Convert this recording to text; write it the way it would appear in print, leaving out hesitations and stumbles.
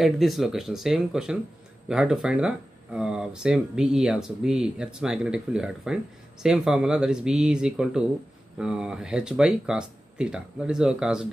At this location, same question, you have to find the same BE also, B Earth's magnetic field you have to find. Same formula, that is BE is equal to H by cos theta, that is cos.